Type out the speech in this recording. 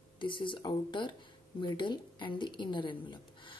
This is outer, middle and the inner envelope.